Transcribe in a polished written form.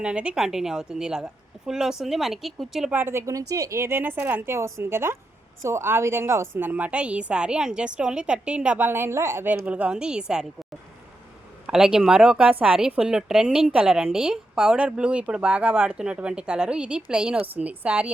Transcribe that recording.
అనేది కంటిన్యూ అవుతుంది. ఇలాగా ఫుల్ వస్తుంది మనకి. కుచ్చుల పాట దగ్గర నుంచి ఏదైనా సరే అంతే వస్తుంది కదా. సో ఆ విధంగా వస్తుంది అనమాట ఈ శారీ. And just only 1399లో అవైలబుల్గా ఉంది ఈ శారీ కూడా. అలాగే మరొక శారీ full trending colour అండి. పౌడర్ బ్లూ ఇప్పుడు బాగా వాడుతున్నటువంటి కలరు. ఇది ప్లెయిన్ వస్తుంది శారీ.